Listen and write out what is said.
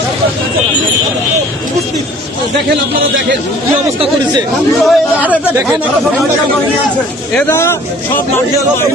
দেখেন, আপনারা দেখেন কি অবস্থা করেছে। দেখেন, এরা সব লাঠিয়াল।